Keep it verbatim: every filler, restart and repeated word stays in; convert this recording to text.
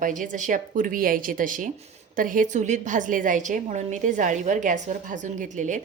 पाहिजे, जशी पूर्वी यायची तशी. तर हे चुलीत भाजले जायचे म्हणून मी ते जाळीवर गॅसवर भाजून घेतलेले आहेत.